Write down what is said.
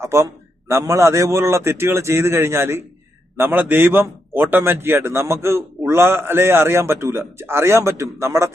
അപ്പം നമ്മൾ അതേപോലുള്ള തെറ്റുകൾ ചെയ്തു കഴിഞ്ഞാൽ നമ്മളെ ദൈവം ഓട്ടോമാറ്റിക്കായിട്ട് നമുക്ക് ഉള്ളാലേ അറിയാൻ പറ്റൂല, അറിയാൻ പറ്റും നമ്മുടെ.